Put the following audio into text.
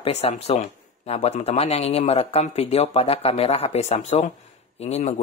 HP Samsung. Nah, buat teman-teman yang ingin merekam video pada kamera HP Samsung, ingin menggunakan